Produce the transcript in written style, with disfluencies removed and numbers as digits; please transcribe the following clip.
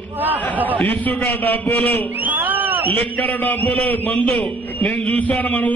ఇసుక డబ్బులు, లిక్కర్ డబ్బులు, మందు నేను చూశాను మన.